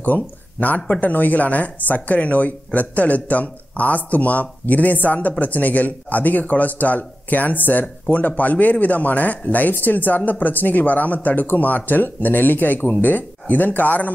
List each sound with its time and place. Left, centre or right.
0.0 s a man's voice: left